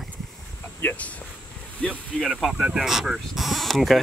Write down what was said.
Yes. Yep, you got to pop that down first. Okay.